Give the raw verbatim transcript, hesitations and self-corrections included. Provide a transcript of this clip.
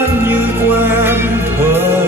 Như quen thuở.